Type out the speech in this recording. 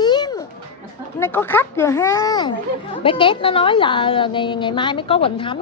Nay có khách rồi ha. Bé Két nó nói là ngày mai mới có hoành thánh.